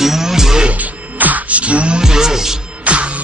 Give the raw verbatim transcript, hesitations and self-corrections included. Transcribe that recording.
Scoot up, scoot up.